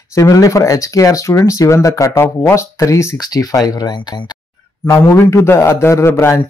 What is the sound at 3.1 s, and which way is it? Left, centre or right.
Speech, left.